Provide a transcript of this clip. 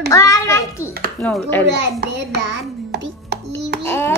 Or L. No, L.